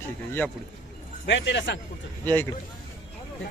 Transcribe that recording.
ठीक आहे, या पुढे. भैया, त्याला सांग पुढचं. या इकडे.